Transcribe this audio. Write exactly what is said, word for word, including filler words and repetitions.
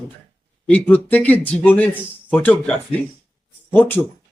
এই প্রত্যেকের জীবনে ফটোগ্রাফি, ফটো।